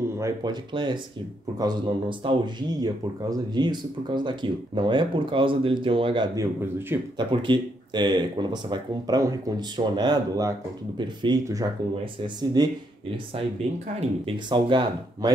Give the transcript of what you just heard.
iPod Classic por causa da nostalgia, por causa disso, por causa daquilo. Não é por causa dele ter um HD ou coisa do tipo. Até porque quando você vai comprar um recondicionado lá com tudo perfeito, já com um SSD, ele sai bem carinho, bem salgado. Mas